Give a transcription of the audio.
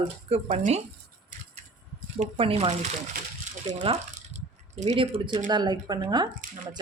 Book பண்ணி வாங்கிக்கோங்க. ஓகேங்களா? இந்த வீடியோ பிடிச்சிருந்தா லைக் பண்ணுங்கள். நம்ம.